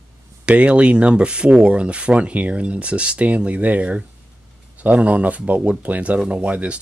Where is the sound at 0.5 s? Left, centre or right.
Right.